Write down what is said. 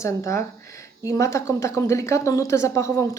I ma taką delikatną nutę zapachową,